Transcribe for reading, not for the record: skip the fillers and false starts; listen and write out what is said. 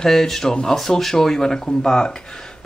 Page done. I'll still show you when I come back.